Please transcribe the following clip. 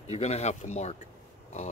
You're going to have to mark.